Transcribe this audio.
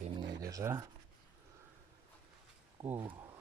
Ine deja. Cou.